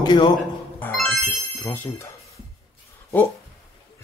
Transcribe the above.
볼게요. 아, 이렇게 들어왔습니다. 어?